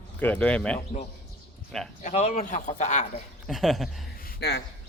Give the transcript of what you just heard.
เกิดด้วยเห็นไหม นกนก น่ะ แล้วเขาก็มาทำความสะอาดเลยนะ